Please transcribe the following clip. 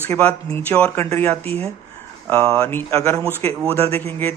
उसके बाद नीचे और कंट्री आती है। अगर हम उसके वो उधर देखेंगे।